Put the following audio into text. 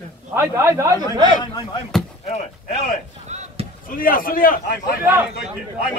Ajde, ajde, ajde, Ajmo, ajmo, ajmo. Evo je, evo je. Sudija, sudija! Ajmo, ajmo, ajmo, Stojke, ajmo.